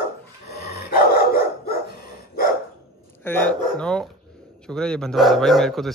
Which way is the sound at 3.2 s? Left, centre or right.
Centre.